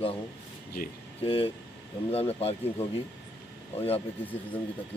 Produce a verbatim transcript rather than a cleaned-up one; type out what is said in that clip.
हूँ जी कि रमज़ान में पार्किंग होगी और यहाँ पे किसी किस्म की तकलीफ।